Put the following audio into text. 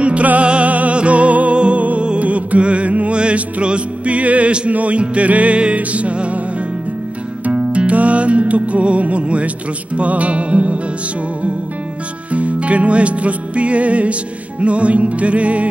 Encontrado que nuestros pies no interesan tanto como nuestros pasos, que nuestros pies no interesan.